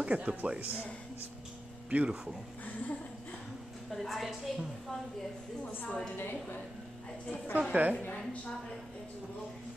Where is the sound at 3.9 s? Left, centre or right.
Centre.